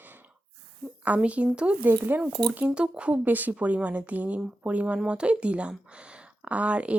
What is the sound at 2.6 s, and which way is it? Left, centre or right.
Speech, right.